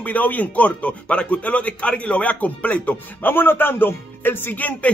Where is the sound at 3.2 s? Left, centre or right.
Left.